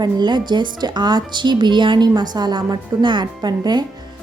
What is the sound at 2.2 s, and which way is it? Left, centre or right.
A woman's voice, right.